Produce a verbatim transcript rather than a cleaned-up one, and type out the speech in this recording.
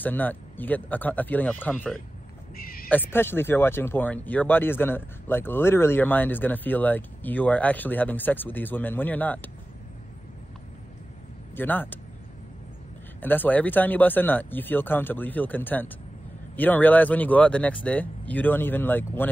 A nut, you get a, a feeling of comfort. Especially if you're watching porn, your body is gonna, like, literally your mind is gonna feel like you are actually having sex with these women when you're not. You're not. And that's why every time you bust a nut, you feel comfortable, you feel content. You don't realize when you go out the next day, you don't even like wanna